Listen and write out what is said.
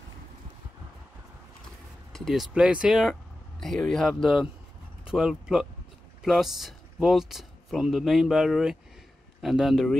To this place here, here you have the 12 plus volt from the main battery, and then the